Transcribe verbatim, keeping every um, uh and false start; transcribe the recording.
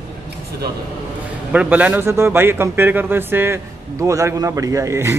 उससे ज़्यादा। But Baleno से तो भाई कंपेयर कर तो इससे दो हज़ार गुना बढ़िया है ये।